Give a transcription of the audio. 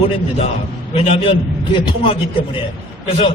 보냅니다. 왜냐하면 그게 통하기 때문에. 그래서.